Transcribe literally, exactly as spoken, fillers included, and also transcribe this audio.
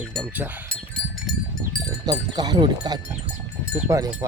एकदम चहा एकदम कारोडी काय तुफान आहे.